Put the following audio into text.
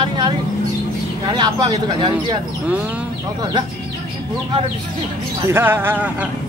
Nyari apa gitu, nggak nyari dia tuh. Tahu-tahu lah, si burung ada di sini. Ya.